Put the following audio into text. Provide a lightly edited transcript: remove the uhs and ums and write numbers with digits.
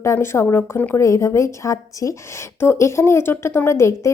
আমি সংরক্ষণ করে এইভাবেই খাচ্ছি। তো এখানে এঁচোড়টা তোমরা দেখতেই।